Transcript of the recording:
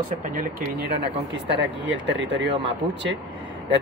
Los españoles que vinieron a conquistar aquí el territorio mapuche.